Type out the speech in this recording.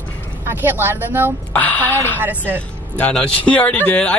I can't lie to them though. I already had a sip. I know, she already did.